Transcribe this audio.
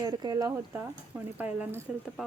Share केला होता, कोणी पाहिला नसेल तर.